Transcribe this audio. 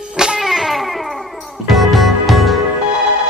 (no speech)